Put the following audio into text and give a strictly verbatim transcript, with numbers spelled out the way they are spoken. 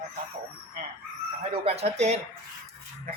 นะครับผมอ่าให้ดูกันชัดเจน นะ